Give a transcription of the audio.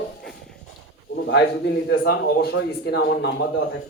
কোনো ভাই যদি নিতে চান অবশ্যই স্ক্রিনে আমার নাম্বার দেওয়া থাকবে।